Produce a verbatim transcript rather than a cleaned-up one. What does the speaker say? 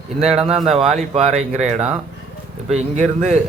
இந்த இடம் தான் அந்த வாலிப்பாறைங்கிற இடம். இப்போ இங்கேருந்து.